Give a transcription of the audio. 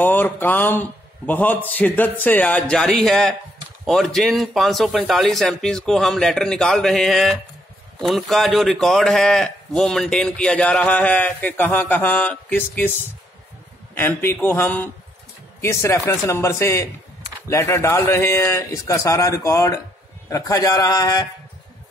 और काम बहुत शिद्दत से आज जारी है और जिन 545 एमपीज को हम लेटर निकाल रहे हैं, उनका जो रिकॉर्ड है वो मेंटेन किया जा रहा है कि कहां कहां किस किस एमपी को हम किस रेफरेंस नंबर से लेटर डाल रहे हैं, इसका सारा रिकॉर्ड रखा जा रहा है।